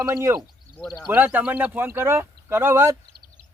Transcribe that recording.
ચમનિયો. બોલા, ચમનને ફોન કરો, કરો વાત.